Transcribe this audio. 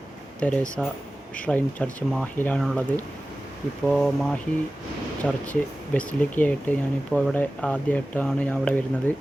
Teresa shrine church മാഹിയിലാണുള്ളത്. ഇപ്പോൾ Mahe church ബസിലിക്കയായിട്ട് ഞാനിപ്പോൾ ഇവിടെ ആദ്യമായിട്ടാണ് ഞാൻ ഇവിടെ വരുന്നത്.